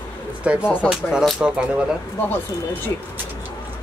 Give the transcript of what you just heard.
इस टाइप से सब सारा स्टॉक आने वाला है। बहुत सुंदर जी।